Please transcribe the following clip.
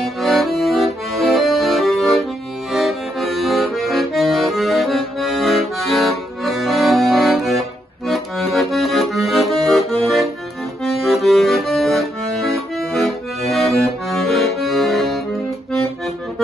(no speech)